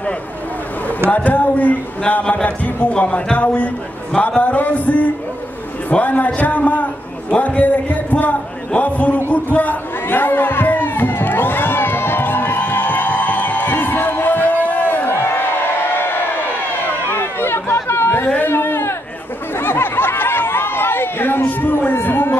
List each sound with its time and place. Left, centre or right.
1.1 s music: left
2.2 s speech: left
3.3 s music: left
7.2 s a man's voice: left
9.3 s music: left
15.0 s crowd: left
17.8 s chatter: left
18.2 s a sound: left
18.5 s a sound: left
19.6 s chatter: left
21.5 s music: left
22.0 s a sound: left